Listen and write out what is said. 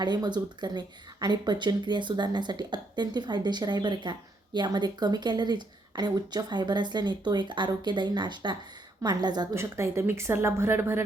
हाडे मजबूत करणे आणि पचनक्रिया सुधारण्यासाठी अत्यंत फायदेशीर आहे बरं का. यामध्ये कमी कॅलरीज आणि उच्च फायबर असल्याने तो एक आरोग्यदायी नाश्ता मानला जातो. शकता इथं मिक्सरला भरड भरड.